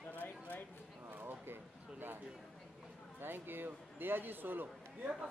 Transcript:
Right, right. हाँ, okay, thank you. Diya ji solo.